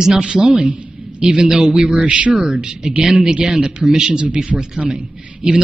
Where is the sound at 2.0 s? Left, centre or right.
Right.